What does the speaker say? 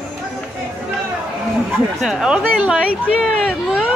Oh, they like it. Look.